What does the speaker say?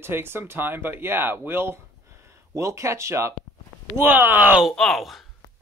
Take some time, but yeah, we'll catch up. Whoa! Oh!